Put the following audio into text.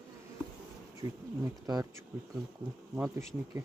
Чуть нектарчику і пилку. Маточники.